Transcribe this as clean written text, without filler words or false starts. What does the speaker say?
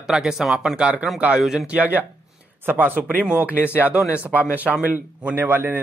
यात्रा के समापन कार्यक्रम का आयोजन किया गया। सपा सुप्रीमो अखिलेश यादव ने सपा में शामिल होने वाले।